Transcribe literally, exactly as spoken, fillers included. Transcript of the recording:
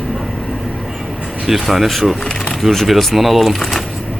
Bir tane şu Gürcü birasından alalım.